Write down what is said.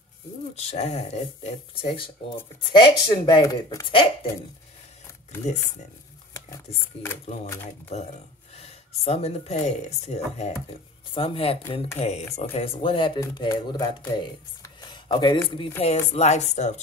Ooh, child, that protection oil. Protection, baby. Protecting. Glistening. Got this skin glowing like butter. Some in the past here happened. Some happened in the past. Okay, so what happened in the past? What about the past? Okay, this could be past life stuff.